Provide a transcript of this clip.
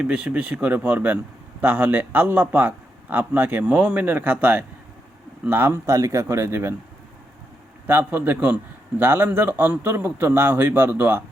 বেশি বেশি করে পড়বেন, তাহলে আল্লাহ পাক আপনাকে মুমিনের খাতায় নাম তালিকা করে দিবেন। তারপর দেখুন, জালেমদের অন্তর্ভুক্ত না হইবার দোয়া।